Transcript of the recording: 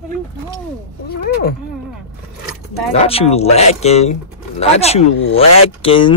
No. What's wrong? Not you lacking. Not you lacking.